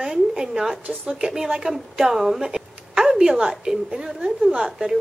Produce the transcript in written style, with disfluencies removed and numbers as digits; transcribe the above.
And not just look at me like I'm dumb, I would be in a lot better.